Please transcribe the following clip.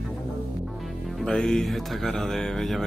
¿Veis esta cara de Bella?